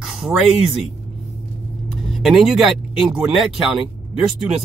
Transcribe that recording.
Crazy. And then you got in Gwinnett County, their students